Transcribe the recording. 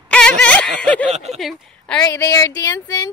Evan! All right, they are dancing.